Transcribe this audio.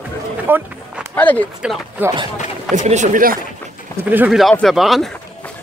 Und weiter geht's, genau. So, jetzt bin ich schon wieder auf der Bahn.